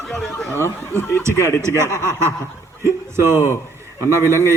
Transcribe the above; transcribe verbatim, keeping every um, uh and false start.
ఇచ్చిగాడు ఇచ్చిగాడు. So అన్న విలన్గా.